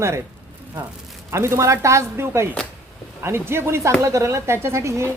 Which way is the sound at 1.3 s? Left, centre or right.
Right.